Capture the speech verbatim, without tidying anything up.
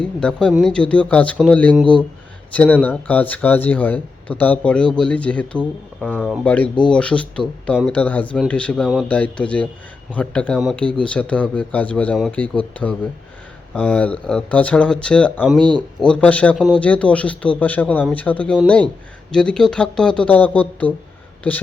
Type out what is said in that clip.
দেখো, এমনি যদিও কাজ কোনো লিঙ্গ চেনে না, কাজ কাজই হয়। তো তারপরেও বলি, যেহেতু বাড়ির বউ অসুস্থ, তো আমি তার হাজব্যান্ড হিসেবে আমার দায়িত্ব যে ঘরটাকে আমাকেই গোছাতে হবে, কাজ বাজ আমাকেই করতে হবে। আর তাছাড়া হচ্ছে আমি ওর পাশে এখন, ও যেহেতু অসুস্থ, ওর পাশে এখন আমি ছাড়া তো কেউ নেই। যদি কেউ থাকতো হয়তো তারা করতো। তো।